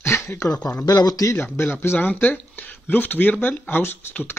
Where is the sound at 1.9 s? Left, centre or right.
Left.